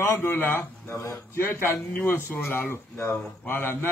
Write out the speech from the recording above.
Dɔ la cɛ ta niwe sɔrɔ la lo. Voilà.